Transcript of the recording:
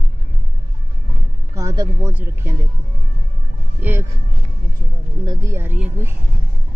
कहाँ तक पहुँच रखे हैं देखो। एक नदी आ रही है कोई।